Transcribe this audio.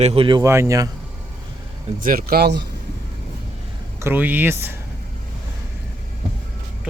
Регулювання дзеркал, круїз.